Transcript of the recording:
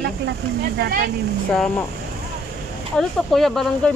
Sama. Ano to, kuya? Barangay.